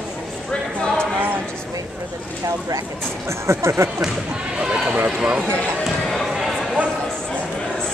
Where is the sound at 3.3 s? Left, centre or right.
Right.